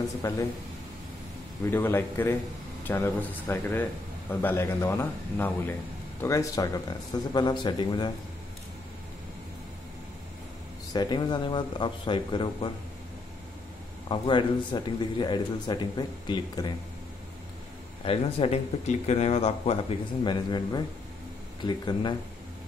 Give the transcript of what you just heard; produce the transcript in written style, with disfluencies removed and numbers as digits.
से पहले वीडियो को लाइक करें, चैनल को सब्सक्राइब करें और बेल आइकन दबाना ना भूलें। तो गाइस स्टार्ट करते हैं। सबसे पहले आप सेटिंग में जाएं। सेटिंग में जाने के बाद आप स्वाइप करें ऊपर, आपको एडिशनल सेटिंग दिख रही है, एडिशनल सेटिंग पे क्लिक करें। एडिशनल सेटिंग पे क्लिक करने के बाद आपको एप्लीकेशन मैनेजमेंट में क्लिक करना है।